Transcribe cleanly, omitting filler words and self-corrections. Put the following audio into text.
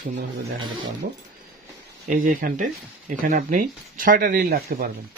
সুন্দরভাবে দেখাতে পারবো। এই যে এখানটায়, এখানে আপনি 6টা রিল রাখতে পারবেন।